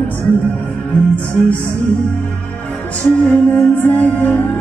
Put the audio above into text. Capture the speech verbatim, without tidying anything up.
的气息，只能在。